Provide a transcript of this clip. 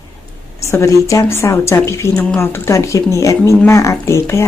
สวัสดีจ้ามเช้าจ้าพี่ๆน้องๆทุกท่านคลิปนี้แอดมินมาอัปเดตพญา